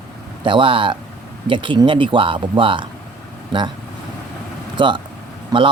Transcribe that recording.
แต่ว่าอย่าขิงกันดีกว่าผมว่า นะ ก็ มาเล่า